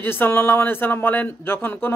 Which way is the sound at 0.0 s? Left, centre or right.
Left.